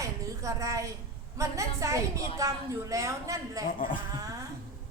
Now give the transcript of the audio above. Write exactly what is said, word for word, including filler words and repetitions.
หรือกระไร มันนั่นไซร้มีกรรมอยู่แล้วนั่นแหละหนา